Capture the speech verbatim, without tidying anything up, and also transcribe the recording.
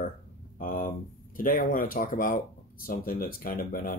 Um, today I want to talk about something that's kind of been on